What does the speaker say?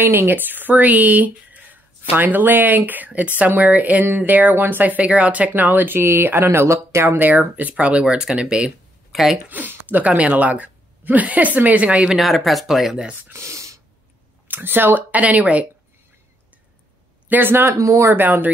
It's free. Find the link. It's somewhere in there once I figure out technology. I don't know. Look down there is probably where it's going to be. Okay. Look, I'm analog. It's amazing I even know how to press play on this. So at any rate, there's not more boundaries.